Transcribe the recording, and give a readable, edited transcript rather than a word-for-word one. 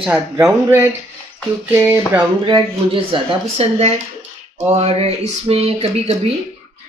साथ brown bread, क्योंकि brown bread मुझे ज़्यादा पसंद है और इसमें कभी कभी।